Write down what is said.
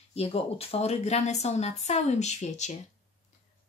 Jego utwory grane są na całym świecie.